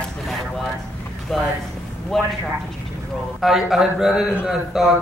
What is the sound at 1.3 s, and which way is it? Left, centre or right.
Speech, centre.